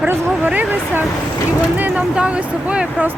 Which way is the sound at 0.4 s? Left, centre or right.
Right.